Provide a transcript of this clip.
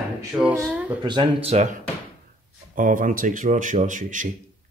It shows the presenter of Antiques Roadshow. She.